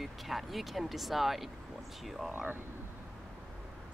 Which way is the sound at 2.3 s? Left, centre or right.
Right.